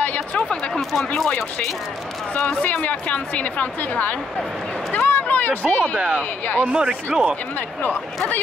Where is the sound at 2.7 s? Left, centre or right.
Left.